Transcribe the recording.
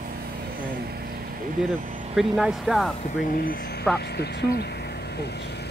And they did a pretty nice job to bring these props to 2-inch.